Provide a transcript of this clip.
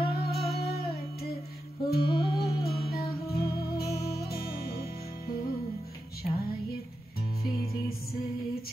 हो ना हो, शायद फिर इस।